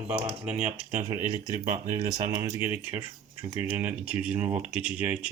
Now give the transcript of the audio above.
Bağlantılarını yaptıktan sonra elektrik bantlarıyla sarmamız gerekiyor. Çünkü üzerinden 220 volt geçeceği için.